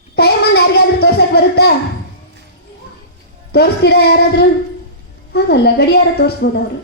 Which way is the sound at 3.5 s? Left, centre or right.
Left.